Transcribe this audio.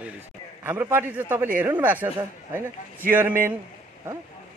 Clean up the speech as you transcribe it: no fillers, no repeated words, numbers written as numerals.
हाम्रो पार्टी त तपाईँले हेर्नु भएको छ त होइन, चेयरम्यान।